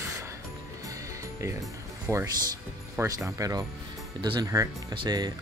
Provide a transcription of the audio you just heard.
Ayun, force. Force lang, pero it doesn't hurt kasi.